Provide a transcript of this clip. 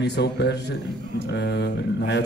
Soupeř na.